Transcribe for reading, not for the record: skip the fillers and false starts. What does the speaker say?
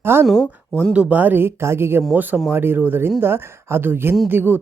ತಾನು ಒಂದು ಬಾರಿ ಕಾಗೆಗೆ ಮೋಸ ಮಾಡಿರುವುದರಿಂದ ಅದು ಎಂದಿಗೂ.